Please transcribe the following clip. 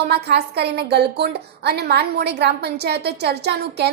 ખાસ કરીને ગલકુંડ અને માનમોડી ગ્રામ પંચાયતો ચર્ચાનું કેન્દ્ર.